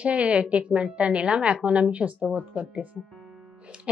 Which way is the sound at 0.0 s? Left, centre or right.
Right.